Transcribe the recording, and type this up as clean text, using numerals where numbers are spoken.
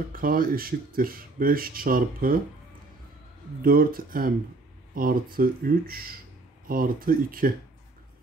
K eşittir 5 çarpı 4m artı 3 artı 2.